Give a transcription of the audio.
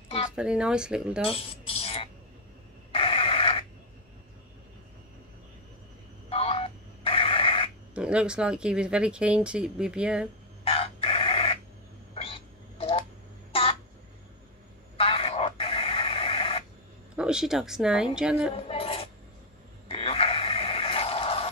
He's a very nice little dog. It looks like he was very keen to with you. What was your dog's name, Janet?